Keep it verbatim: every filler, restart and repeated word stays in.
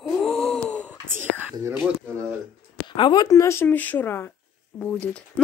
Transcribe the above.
О, тихо. Это не работает? А вот наша мишура будет.